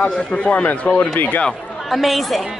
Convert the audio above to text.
Alex's performance, what would it be? Go. Amazing.